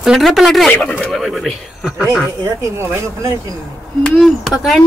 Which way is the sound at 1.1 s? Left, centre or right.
Centre.